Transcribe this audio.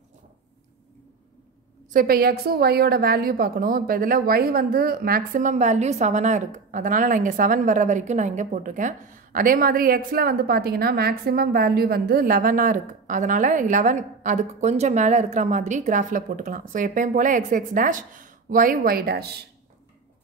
So இப்போ எக்ஸும் ஒய்யோட வேல்யூ பார்க்கணும். இப்போ இதில் ஒய் வந்து மேக்ஸிமம் வேல்யூ 7ஆக இருக்குது. அதனால் நான் இங்கே 7 வர்ற வரைக்கும் நான் இங்கே போட்டிருக்கேன். அதே மாதிரி எக்ஸில் வந்து பார்த்தீங்கன்னா மேக்ஸிமம் வேல்யூ வந்து 11ஆக இருக்குது. அதனால் 11 அதுக்கு கொஞ்சம் மேலே இருக்கிற மாதிரி கிராஃபில் போட்டுக்கலாம். ஸோ எப்பயும் போல் x x dash, y y dash.